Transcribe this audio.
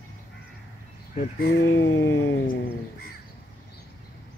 Campinho.